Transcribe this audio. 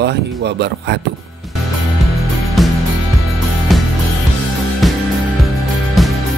Wabarakatuh.